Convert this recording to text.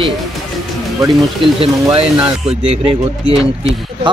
बड़ी मुश्किल से मंगवाए, ना कोई देख रेख होती है इनकी।